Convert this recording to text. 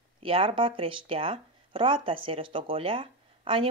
Iarba creștea, roata se rostogolea.